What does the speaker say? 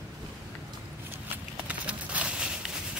(no speech)